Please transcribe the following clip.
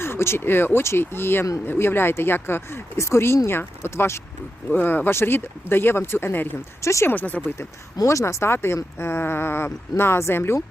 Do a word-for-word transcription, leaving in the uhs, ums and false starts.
Очі, е, очі і м, уявляєте, як е, з коріння от ваш, е, ваш рід дає вам цю енергію. Що ще можна зробити? Можна стати е, на землю.